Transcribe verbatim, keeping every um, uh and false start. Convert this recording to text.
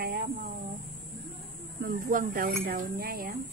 Saya mau membuang daun-daunnya ya.